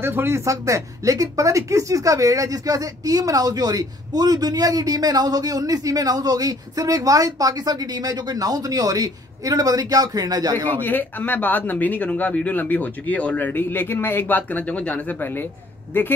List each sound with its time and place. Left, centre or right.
0.0 s speech: right
0.5 s speech: right
10.8 s speech: left